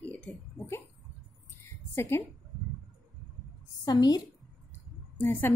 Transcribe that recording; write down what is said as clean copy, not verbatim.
किए थे। Okay, second, Sameer.